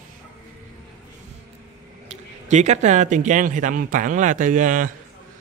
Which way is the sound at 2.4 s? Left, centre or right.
Right.